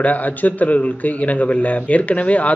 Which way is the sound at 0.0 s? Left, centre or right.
Left.